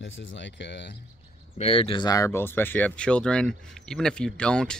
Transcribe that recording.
This is like a very desirable, especially if you have children. Even if you don't,